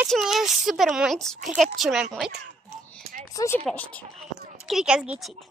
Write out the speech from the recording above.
Place mie super mult, cred că cel mai mult, sunt și pești. Cred că ați ghicit.